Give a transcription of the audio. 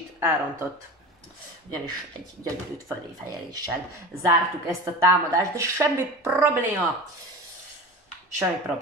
Elrontott. Ugyanis egy gyönyörű fölé fejeléssel zártuk ezt a támadást, de semmi probléma! Semmi probléma.